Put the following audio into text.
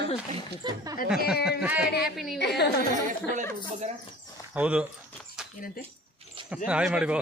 ಹೌದು. ಏನಂತೆ? ಹಾಯ್ ಮಾಡಿ.